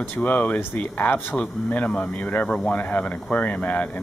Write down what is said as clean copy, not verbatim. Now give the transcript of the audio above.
O2O is the absolute minimum you would ever want to have an aquarium at.